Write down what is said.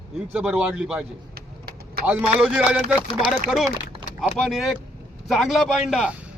इंचभर वाढली पाहिजे. आज मालोजी राजांचं स्मारक करून आपण एक चांगला पायंडा.